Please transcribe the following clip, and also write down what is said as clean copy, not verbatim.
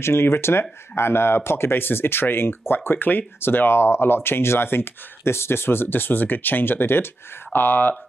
Originally written it, and PocketBase is iterating quite quickly, so there are a lot of changes. And I think this was a good change that they did.